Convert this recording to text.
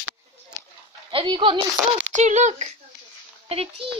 And you got new socks too, look. And a tea.